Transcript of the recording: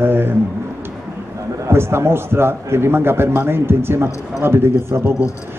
questa mostra che rimanga permanente insieme a questa lapide che fra poco